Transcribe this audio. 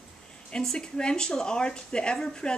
In sequential art, the ever-present